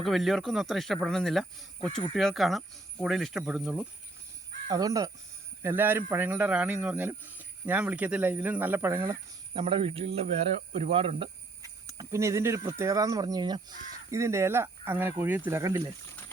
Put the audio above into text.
നമുക്ക് വലിയവർക്കൊന്നും അത്ര ഇഷ്ടപ്പെടണമെന്നില്ല, കൊച്ചു കുട്ടികൾക്കാണ് കൂടുതൽ ഇഷ്ടപ്പെടുന്നുള്ളൂ. അതുകൊണ്ട് എല്ലാവരും പഴങ്ങളുടെ റാണി എന്ന് പറഞ്ഞാലും ഞാൻ വിളിക്കത്തില്ല. ഇതിലും നല്ല പഴങ്ങൾ നമ്മുടെ വീട്ടിലുള്ള വേറെ ഒരുപാടുണ്ട്. പിന്നെ ഇതിന്റെ ഒരു പ്രത്യേകത എന്ന് പറഞ്ഞു കഴിഞ്ഞാൽ ഇതിന്റെ ഇല അങ്ങനെ കൊഴിയത്തില്ല. കണ്ടില്ലേ?